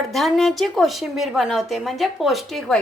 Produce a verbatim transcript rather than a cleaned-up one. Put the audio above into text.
कडधान्याची कोशिंबीर बनवते, म्हणजे पौष्टिक होईल.